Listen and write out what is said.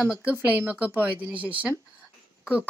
നമുക്ക് ഫ്ലെയിമൊക്കെ പോയതിന് ശേഷം.